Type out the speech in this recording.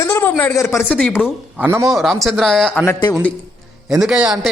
చంద్రబాబు నాయుడు గారి పరిస్థితి ఇప్పుడు అన్నమో రామచంద్రాయ అన్నట్టే ఉంది. ఎందుకయ్యా అంటే